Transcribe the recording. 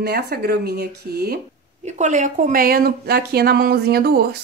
Nessa graminha aqui. E colei a colmeia aqui na mãozinha do urso.